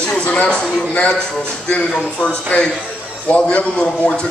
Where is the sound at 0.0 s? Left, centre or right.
Left.